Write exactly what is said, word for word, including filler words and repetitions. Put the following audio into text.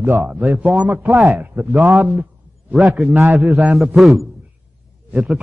God. They form a class that God recognizes and approves. It's a